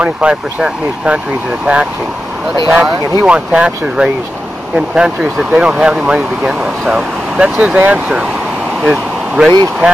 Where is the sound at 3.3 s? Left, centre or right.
Centre.